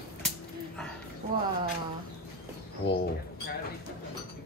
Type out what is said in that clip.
와. 오.